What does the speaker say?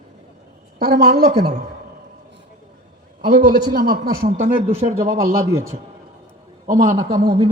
তারা মারলো কেন? আমি বলেছিলাম আপনার সন্তানের দোষের জবাব আল্লাহ দিয়েছে। ওমা নাকামু।